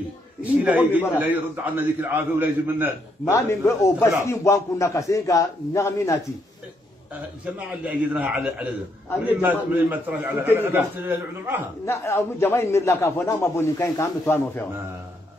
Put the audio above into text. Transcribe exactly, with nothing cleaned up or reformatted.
الشيء لا لا يرد عنا ذيك العافية ولا يجيب لنا. Maa min bɛ o basigi bɔ an kun na ka segin ka ɲagami nati. الجماعة اللي ايدناها على على من ما من ما تراجع على على يقعدوا معاها. Na jama in miirila k'a fɔ n'a ma bɔ nin kan in kan, an bɛ to a nɔfɛ wa.